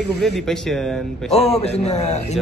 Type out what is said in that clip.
Gue beli di Passion. Oh, Passion.